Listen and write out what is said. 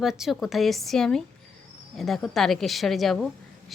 পাচ্ছ কোথায় এসছি আমি? দেখো তারকেশ্বরে যাব।